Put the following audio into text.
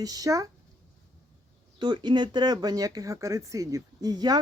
Кліща, то і не треба ніяких акарицидів. Ніяких.